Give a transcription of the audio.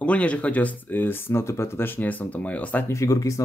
Ogólnie, jeżeli chodzi o Snow Trooper, to też nie są to moje ostatnie figurki Snow.